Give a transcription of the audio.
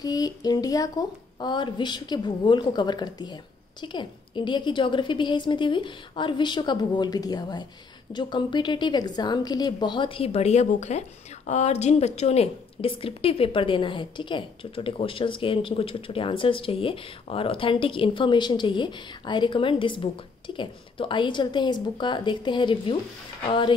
कि इंडिया को और विश्व के भूगोल को कवर करती है। ठीक है, इंडिया की ज्योग्राफी भी है इसमें दी हुई और विश्व का भूगोल भी दिया हुआ है, जो कॉम्पिटिटिव एग्ज़ाम के लिए बहुत ही बढ़िया बुक है। और जिन बच्चों ने डिस्क्रिप्टिव पेपर देना है, ठीक है, छोटे छोटे क्वेश्चंस के जिनको छोटे छोटे आंसर्स चाहिए और ऑथेंटिक इन्फॉर्मेशन चाहिए, I recommend this book. ठीक है, तो आइए चलते हैं इस बुक का देखते हैं रिव्यू। और।